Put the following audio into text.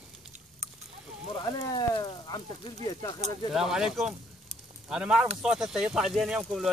مر على عمتك بالبيت تاخذ. السلام عليكم. أنا ما اعرف الصوت هسه يطلع زين يومكم لو.